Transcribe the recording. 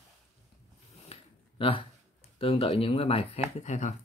Rồi, tương tự những cái bài khác tiếp theo thôi.